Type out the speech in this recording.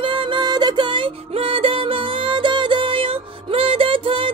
はまだかい、まだまだだよ、まだ。